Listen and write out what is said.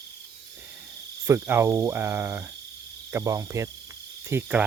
ฝึกเอา กระบองเพชรที่ไกล